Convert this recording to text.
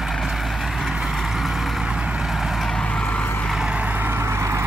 (no speech)